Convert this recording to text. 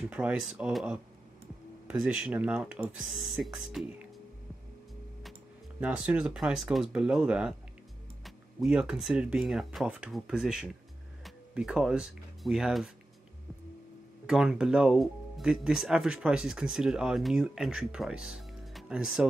Price of a position amount of 60. Now, as soon as the price goes below that, we are considered being in a profitable position because we have gone below. This average price is considered our new entry price, and so